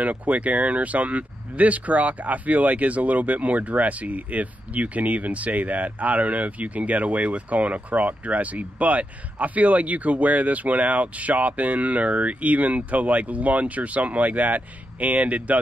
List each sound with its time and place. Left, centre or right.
0.0 s speech: right